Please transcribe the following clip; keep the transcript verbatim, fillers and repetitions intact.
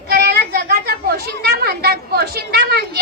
शेतकऱ्याला जगाचा पोशिंदा म्हणतात. पोशिंदा म्हणजे.